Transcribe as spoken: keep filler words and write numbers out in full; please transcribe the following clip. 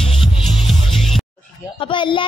അപ്പോൾ എല്ലാ.